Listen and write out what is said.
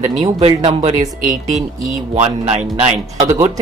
The new build number is 18E199. Now the good